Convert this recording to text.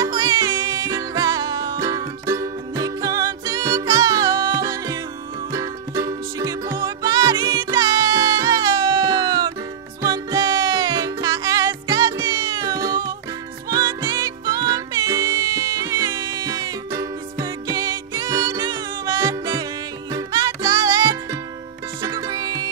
Wagon round when they come to calling you, and shake your poor body down. There's one thing I ask of you, there's one thing for me. Please forget you knew my name, my darling, sugary.